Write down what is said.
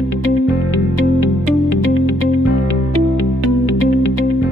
(no speech)